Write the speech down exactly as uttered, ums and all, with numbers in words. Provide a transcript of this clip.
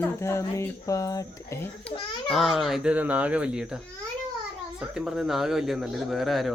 തമിഴ് പാട്ട്. ഏ? ആ, ഇതേതാ നാഗവല്ലി കേട്ടാ. സത്യം പറഞ്ഞ നാഗവല്ലി ഒന്നല്ല, ഇത് വേറെ ആരോ.